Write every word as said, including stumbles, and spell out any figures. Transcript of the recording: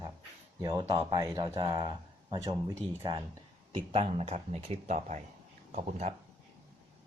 ครับ เดี๋ยวต่อไปเราจะมาชมวิธีการติดตั้งนะครับในคลิปต่อไป ขอบคุณครับ